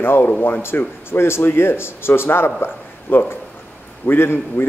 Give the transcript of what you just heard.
0 to 1-2. It's the way this league is. So it's not about, look, we didn't.